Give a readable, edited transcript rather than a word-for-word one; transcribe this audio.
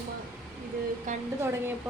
ഇത് കണ്ടു തുടങ്ങിയപ്പോൾ.